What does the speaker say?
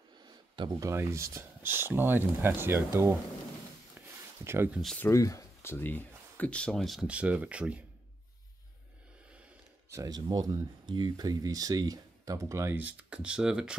Double glazed sliding patio door, which opens through to the good sized conservatory. So it's a modern UPVC double glazed conservatory.